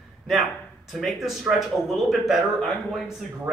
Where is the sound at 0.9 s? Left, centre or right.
Centre.